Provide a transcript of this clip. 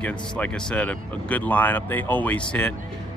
Against, like I said, a good lineup. They always hit.